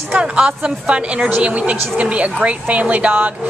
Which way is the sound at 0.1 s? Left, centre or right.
Right.